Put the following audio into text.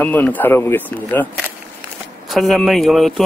한번 다뤄보겠습니다. 카드 단말기 이거 말고 또.